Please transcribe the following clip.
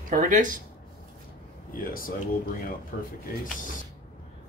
Perfect Ace? Yes, I will bring out Perfect Ace.